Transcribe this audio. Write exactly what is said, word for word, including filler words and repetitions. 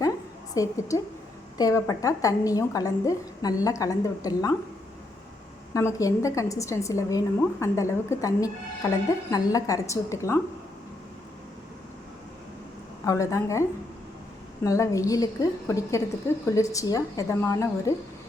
சேர்த்துட்டு தேவைப்பட்டால் தண்ணியும் கலந்து நல்லா கலந்து விட்டுடலாம். நமக்கு எந்த கன்சிஸ்டன்சியில் வேணுமோ அந்த அளவுக்கு தண்ணி கலந்து நல்லா கரைச்சி விட்டுக்கலாம். அவ்வளோதாங்க. நல்லா வெயிலுக்கு குடிக்கிறதுக்கு குளிர்ச்சியாக இதமான ஒரு.